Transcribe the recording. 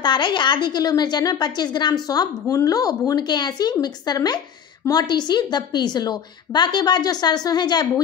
बता रहे कि आधी किलो मिर्चन में 25 ग्राम सौंफ भून लो, भून के ऐसी मिक्सर में मोटी सी दब पीस लो। बाकी बात जो सरसों है, चाहे।